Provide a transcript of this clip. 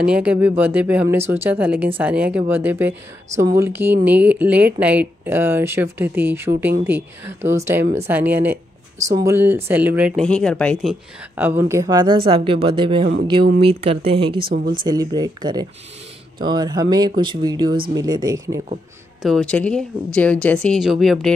सानिया के भी बर्थडे पे हमने सोचा था, लेकिन सानिया के बर्थडे पे सुम्बुल की late night shift थी, शूटिंग थी, तो उस टाइम सानिया ने सुम्बुल सेलिब्रेट नहीं कर पाई थी। अब उनके फादर साहब के बर्थडे में हम ये उम्मीद करते हैं कि सुम्बुल सेलिब्रेट करें और हमें कुछ वीडियोस मिले देखने को। तो चलिए, जैसी ही जो भी अपडेट।